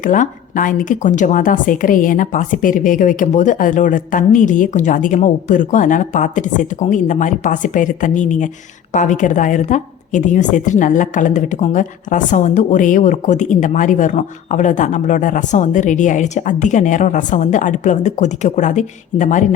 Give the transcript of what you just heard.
நான் இன்றைக்கி கொஞ்சமாக தான் சேர்க்குறேன். ஏன்னா பாசிப்பயிறு வேக வைக்கும்போது அதோட தண்ணியிலேயே கொஞ்சம் அதிகமாக உப்பு இருக்கும். அதனால் பார்த்துட்டு சேர்த்துக்கோங்க. இந்த மாதிரி பாசிப்பயிறு தண்ணி நீங்கள் பாவிக்கிறதா இருந்தால் இதையும் சேர்த்துட்டு நல்லா கலந்து விட்டுக்கோங்க. ரசம் வந்து ஒரே ஒரு கொதி இந்த மாதிரி வரணும். அவ்வளோதான், நம்மளோட ரசம் வந்து ரெடி ஆகிடுச்சு. அதிக நேரம் ரசம் வந்து அடுப்பில் வந்து கொதிக்கக்கூடாது. இந்த மாதிரி.